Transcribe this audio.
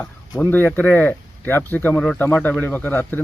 1 acre capsicum, tomato ಬೆಳಿಬೇಕಾದ್ರೆ 10ರಿಂದ.